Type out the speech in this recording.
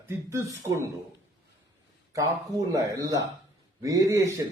ತಿದ್ದಿಸ್ಕೊಂಡು ಕಾಕೂನ ಎಲ್ಲ ವೇರಿಯೇಷನ್.